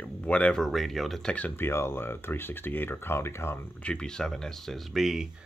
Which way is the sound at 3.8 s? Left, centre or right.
Centre.